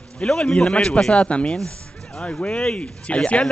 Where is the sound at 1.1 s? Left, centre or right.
Left.